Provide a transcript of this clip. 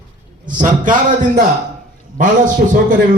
ಸರ್ಕಾರದಿಂದ ಬಹಳಷ್ಟು ಸೌಕರ್ಯಗಳು.